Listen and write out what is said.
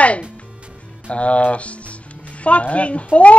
Fucking whore!